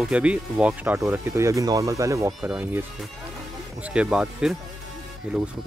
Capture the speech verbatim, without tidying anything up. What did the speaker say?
कि अभी walk start हो रखी है, तो ये अभी नॉर्मल पहले वॉक करवाएंगे इसको, उसके बाद फिर ये लोग उसको।